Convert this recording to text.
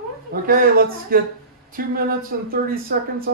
Okay, let's get 2 minutes and 30 seconds.